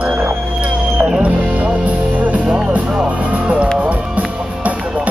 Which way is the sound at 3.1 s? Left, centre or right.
Right.